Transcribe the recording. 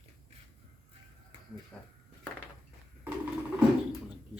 ไม่ใช่ คนละกิ